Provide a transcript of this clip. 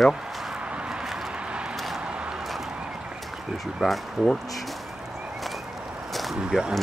Here's your back porch. You got